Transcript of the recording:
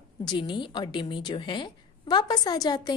जिनी और डिमी जो हैं वापस आ जाते।